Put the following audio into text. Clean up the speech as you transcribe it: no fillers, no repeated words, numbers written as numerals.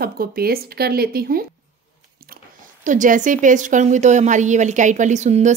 सबको पेस्ट कर लेती हूँ। तो जैसे ही पेस्ट करूँगी तो हमारी ये वाली काइट वाली सुंदर।